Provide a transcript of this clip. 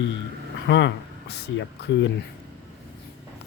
ห้าเสียบคืน